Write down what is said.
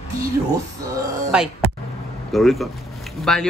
Mentirosa. Bye. Está rica. Valió.